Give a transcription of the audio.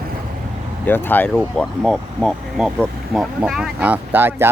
เดี๋ยวถ่ายรูปก่อนมอบรถมอบตาจับ